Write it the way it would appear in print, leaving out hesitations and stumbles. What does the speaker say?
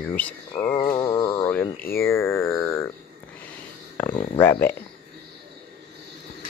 Ears. Oh, them ears. Rub it.